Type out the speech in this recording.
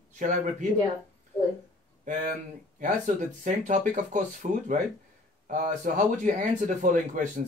Shall I repeat? Yeah. Really. Yeah, so the same topic, of course, food, right? So how would you answer the following questions?